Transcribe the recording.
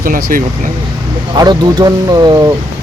আছে এই ঘটনায়? আরও দুজন।